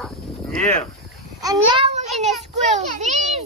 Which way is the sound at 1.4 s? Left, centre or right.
Centre.